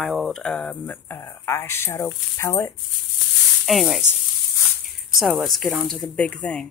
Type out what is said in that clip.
Wild eyeshadow palette. Anyways, so let's get on to the big thing.